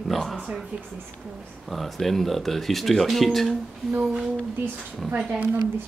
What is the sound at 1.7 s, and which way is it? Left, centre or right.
Speech, centre.